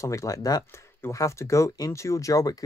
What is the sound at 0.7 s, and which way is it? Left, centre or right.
Speech, left.